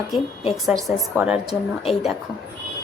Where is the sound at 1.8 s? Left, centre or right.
Left.